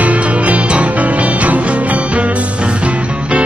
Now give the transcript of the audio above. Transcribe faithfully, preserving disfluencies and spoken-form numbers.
(no speech)